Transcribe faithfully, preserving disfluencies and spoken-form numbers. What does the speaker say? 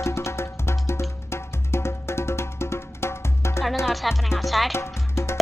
I don't know what's happening outside.